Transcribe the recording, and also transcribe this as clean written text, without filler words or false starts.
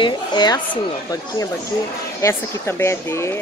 É assim, ó, banquinha, banquinha. Essa aqui também é D.